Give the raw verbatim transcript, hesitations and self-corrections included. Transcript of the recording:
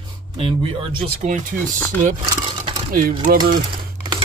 And we are just going to slip a rubber